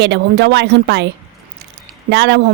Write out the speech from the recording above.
เดี๋ยวผมจะว่ายขึ้นไป เดี๋ยวผม